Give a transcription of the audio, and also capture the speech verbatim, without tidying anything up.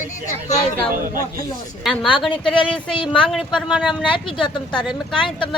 ક્યાંય જવું? આ માગણી કરેલી છે, એ માગણી પ્રમાણે અમને આપી દો. તમ તારે અમે કાંઈ તમે.